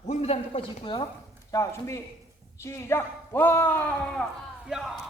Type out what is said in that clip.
호임사님 똑같이 있고요. 자, 준비 시작. 와, 야.